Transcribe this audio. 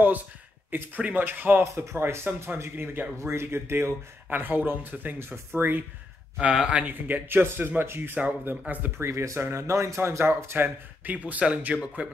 Because it's pretty much half the price. Sometimes you can even get a really good deal and hold on to things for free. And you can get just as much use out of them as the previous owner. 9 times out of 10, people selling gym equipment